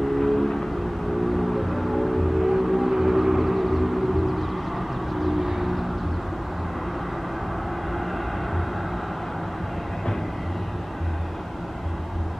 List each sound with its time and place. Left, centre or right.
0.2 s vehicle: centre
1.5 s music: centre